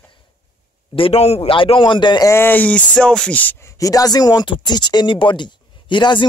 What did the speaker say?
I don't want them, he's selfish. He doesn't want to teach anybody. He doesn't.